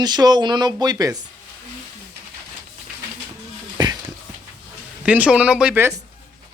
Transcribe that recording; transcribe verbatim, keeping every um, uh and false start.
তিনশো উননব্বই পেজ, তিনশো উননব্বই পেজ।